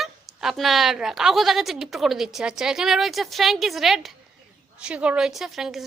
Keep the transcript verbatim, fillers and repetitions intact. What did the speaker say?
আপনার কাউকে দেখাচ্ছে, গিফট করে দিচ্ছে। আচ্ছা, এখানে রয়েছে ফ্র্যাঙ্কিস রেড শিকড় রয়েছে, ফ্র্যাঙ্কিস।